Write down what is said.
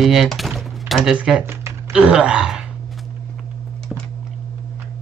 And just get.